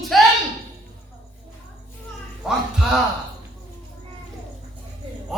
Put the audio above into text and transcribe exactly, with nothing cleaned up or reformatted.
অর্থাৎ।